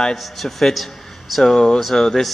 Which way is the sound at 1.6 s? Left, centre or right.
Centre.